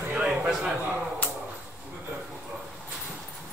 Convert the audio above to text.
Gila, investment.